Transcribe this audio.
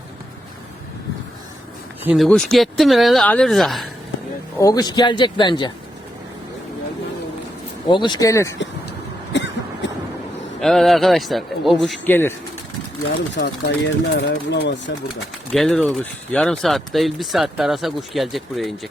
Şimdi kuş gitti mi Ali Rıza? O kuş gelecek bence. O kuş gelir. Evet arkadaşlar, o kuş gelir. Yarım saat daha yerini arar, bulamazsa burada. Gelir o kuş. Yarım saat değil, bir saatte arasa kuş gelecek, buraya inecek.